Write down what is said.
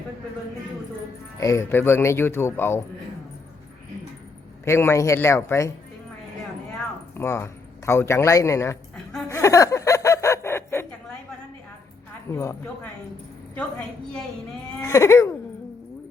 ไปเบิ่งใน YouTube เออ ไปเบิ่งใน YouTube เอา เพลงใหม่เฮ็ดแล้วไป เพลงใหม่แล้วแล้ว บ่เท่าจังไรเนี่ยนะ เพลงจังไรบ่ทันได้อัด อัดอยู่ บ่ จกให้เอี้ยแน่